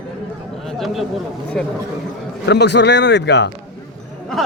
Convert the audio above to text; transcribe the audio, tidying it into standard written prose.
त्र्यंबकेश्वरला येणार आहेत का?